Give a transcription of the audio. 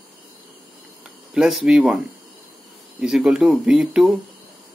plus V1 is equal to V2.